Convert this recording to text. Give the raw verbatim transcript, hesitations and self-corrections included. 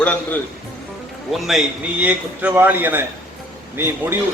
உழன்று உன்னை நீயே குற்றவாளி என நீ முடிவு.